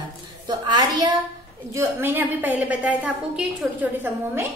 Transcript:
तो आर्य जो मैंने अभी पहले बताया था आपको कि छोटे छोटे समूह में।